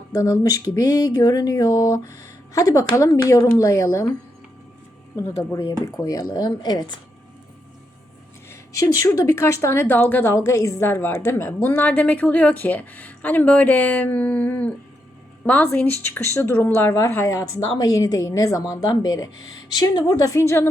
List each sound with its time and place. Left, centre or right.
0.1 s speech: left
5.1 s speech: left
6.1 s speech: left
8.8 s speech: left
10.3 s a woman's voice: left
17.3 s speech: left